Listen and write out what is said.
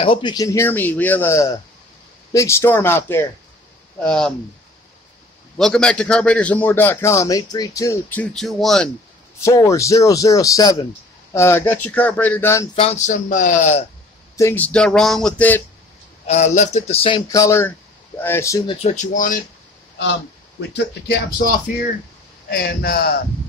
I hope you can hear me. We have a big storm out there. Welcome back to carburetorsandmore.com, 832-221-4007. Got your carburetor done. Found some things done wrong with it. Left it the same color. I assume that's what you wanted. We took the caps off here and